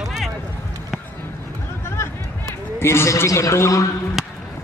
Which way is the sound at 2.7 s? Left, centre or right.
Left.